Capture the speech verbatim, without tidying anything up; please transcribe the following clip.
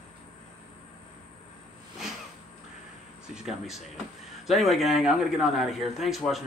See, she's got me saying it. So anyway, gang, I'm gonna get on outta here. Thanks for watching.